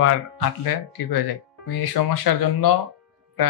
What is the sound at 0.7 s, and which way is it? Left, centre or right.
Speech, left.